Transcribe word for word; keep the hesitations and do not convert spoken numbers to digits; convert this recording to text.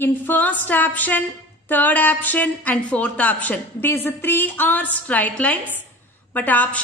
In first option, third option and fourth option, these three are straight lines, but option